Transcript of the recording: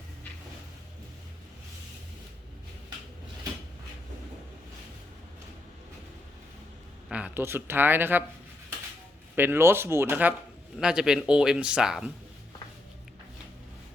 ตัวสุดท้ายนะครับ เป็น rosewood นะครับ น่าจะเป็น OM3